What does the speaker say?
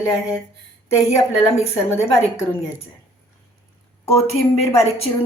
आहेत, तेही आपल्याला मिक्सरमध्ये बारीक करून घ्यायचं आहे. कोथिंबीर बारीक चिरून.